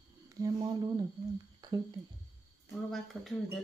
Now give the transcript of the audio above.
Nhà mò luôn rồi khứ đi. Nó bắt khứ.